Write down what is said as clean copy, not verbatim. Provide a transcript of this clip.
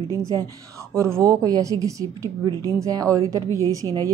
Buildings हैं और वो कोई ऐसी घिसी पिटी बिल्डिंग्स हैं और इधर भी यही सीन है। ये।